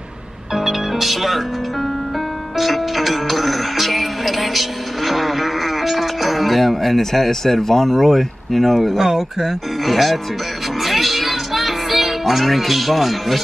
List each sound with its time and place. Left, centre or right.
0.6 s music: centre
8.9 s speech: centre
9.8 s speech: centre
10.8 s music: centre